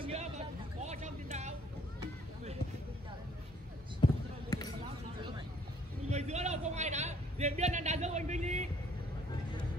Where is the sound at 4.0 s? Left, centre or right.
Centre.